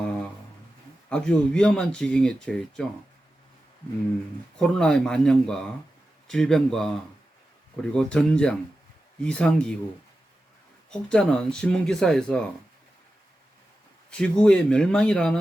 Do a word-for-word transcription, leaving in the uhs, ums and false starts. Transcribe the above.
아주 위험한 지경에 처해 있죠. 음, 코로나의 만연과 질병과 그리고 전쟁, 이상기후. 혹자는 신문기사에서 지구의 멸망이라는